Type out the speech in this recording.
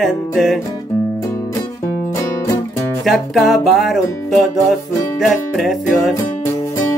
Se acabaron todos sus desprecios.